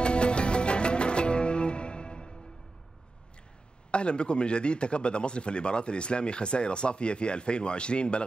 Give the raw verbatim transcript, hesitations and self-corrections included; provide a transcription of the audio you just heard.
أهلا بكم من جديد. تكبد مصرف الإمارات الإسلامي خسائر صافية في ألفين وعشرين بلغ.